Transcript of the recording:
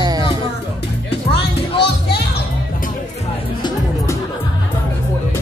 Brian, you lost count.